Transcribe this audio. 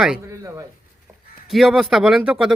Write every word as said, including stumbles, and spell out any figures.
ভাই, কি অবস্থা বলেন তো কত?